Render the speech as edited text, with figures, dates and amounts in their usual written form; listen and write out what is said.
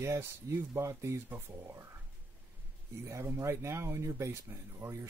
Yes, you've bought these before. You have them right now in your basement or your